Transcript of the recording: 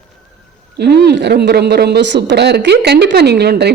ரொம்ப ரொம்ப ரொம்ப சூப்பராக இருக்குது. கண்டிப்பாக நீங்களும் ட்ரை.